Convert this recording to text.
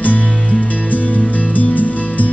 (no speech)